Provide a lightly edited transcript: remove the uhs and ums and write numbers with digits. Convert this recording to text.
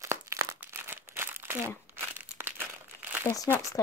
Yeah. It's not.